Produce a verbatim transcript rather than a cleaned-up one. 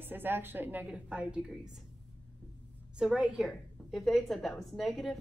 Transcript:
Is actually at negative five degrees. So right here, if they said that was negative